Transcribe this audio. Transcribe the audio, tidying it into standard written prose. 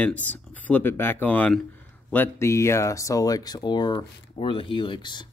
Flip it back on, let the Solix or the Helix.